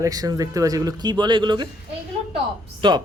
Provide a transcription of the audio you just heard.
Collection দেখতে পাচ্ছি, এগুলো কি বলে এগুলোকে? এইগুলো টপস। টপ।